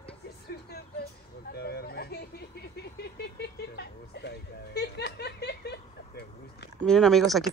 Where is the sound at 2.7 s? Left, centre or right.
Left.